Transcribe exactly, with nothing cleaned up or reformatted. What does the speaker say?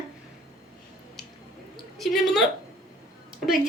Şimdi bunu böyle.